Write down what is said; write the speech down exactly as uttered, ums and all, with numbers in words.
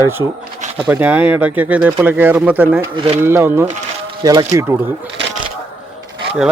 കഴിച്ചു. അപ്പോൾ ഞാൻ ഇടയ്ക്കൊക്കെ ഇതേപോലെ കയറുമ്പോൾ തന്നെ ഇതെല്ലാം ഒന്ന് ഇളക്കിയിട്ട് കൊടുക്കും.